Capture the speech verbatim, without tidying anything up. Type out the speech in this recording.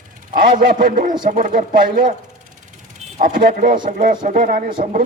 आज आपण डोळ्यासमोर जर पाहिलं, आपल्याकडं सगळं सदन आणि समृद्ध.